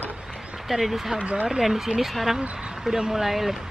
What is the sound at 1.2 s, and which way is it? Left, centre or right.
Speech, right.